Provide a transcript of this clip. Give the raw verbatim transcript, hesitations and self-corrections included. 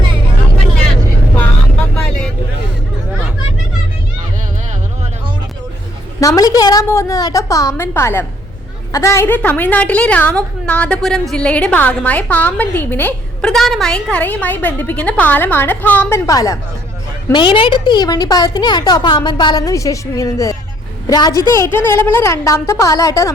നമ്മൾ കയറാൻ പോകുന്നത് കേട്ടോ പാമ്പൻ പാലം. അതായത് തമിഴ്നാട്ടിലെ രാമനാഥപുരം ജില്ലയുടെ ഭാഗമായ പാമ്പൻ ദ്വീപിനെ പ്രധാനമായും കരയുമായി ബന്ധിപ്പിക്കുന്ന പാലമാണ് പാമ്പൻ പാലം. മെയിനായിട്ട് തീവണ്ടി പാലത്തിനെ കേട്ടോ പാമ്പൻ പാലം എന്ന് വിശേഷിപ്പിക്കുന്നത്. രാജ്യത്തെ ഏറ്റവും നീളമുള്ള രണ്ടാമത്തെ പാലാട്ടോ.